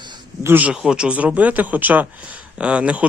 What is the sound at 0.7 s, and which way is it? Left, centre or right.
Speech, centre.